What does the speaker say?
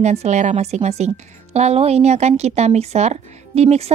Dengan selera masing-masing. Lalu ini akan kita mixer. Di mixer.